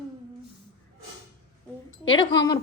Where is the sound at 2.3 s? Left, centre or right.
Centre.